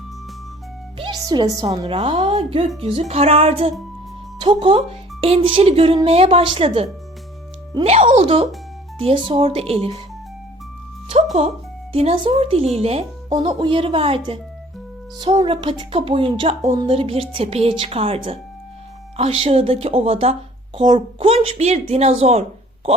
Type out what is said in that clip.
Bir süre sonra gökyüzü karardı. Toko endişeli görünmeye başladı. "Ne oldu?" diye sordu Elif. Toko dinozor diliyle ona uyarı verdi. Sonra patika boyunca onları bir tepeye çıkardı. Aşağıdaki ovada korkunç bir dinozor.